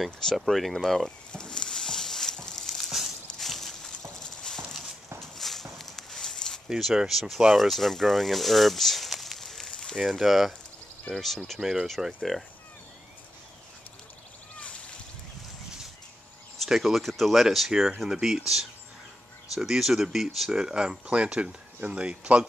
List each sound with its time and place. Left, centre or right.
0.2 s speech: centre
1.3 s a sound: centre
2.6 s a sound: centre
4.2 s horse: centre
5.2 s a sound: centre
6.7 s speech: centre
9.9 s speech: centre
11.6 s speech: centre
16.5 s speech: centre; by 22.5 s right